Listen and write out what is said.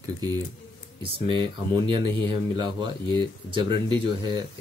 क्योंकि इसमें अमोनिया नहीं है मिला हुआ। ये जबरंडी जो है